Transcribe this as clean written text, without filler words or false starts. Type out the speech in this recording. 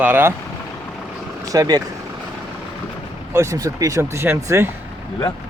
Para. Przebieg 850 tysięcy. Ile?